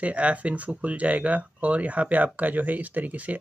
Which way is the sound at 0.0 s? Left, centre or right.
Right.